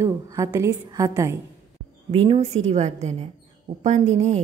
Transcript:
47යි. බිනු සිරිවර්ධන උපන් දිනය.